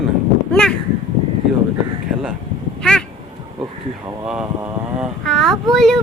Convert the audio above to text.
না। কি হবে তাহলে, খেলা? হ্যাঁ। ওহ কি হাওয়া। হ্যাঁ বলো।